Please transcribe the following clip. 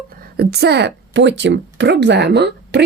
Це потім проблема.